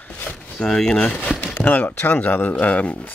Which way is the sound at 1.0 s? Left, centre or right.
Left.